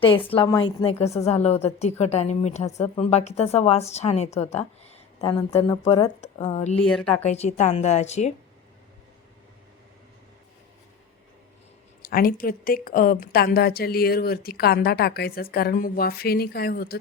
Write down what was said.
टेस्टला माहीत नाही कसं झालं होतं तिखट आणि मिठाचं, पण बाकी तसा वास छान येत होता. त्यानंतरनं परत लेयर टाकायची तांदळाची आणि प्रत्येक तांदळाच्या लेयरवरती कांदा टाकायचाच, कारण मग वाफेने काय होतं.